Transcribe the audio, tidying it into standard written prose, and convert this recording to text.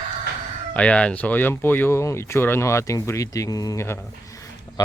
Ayan, so ayan po yung itsura ng ating breeding.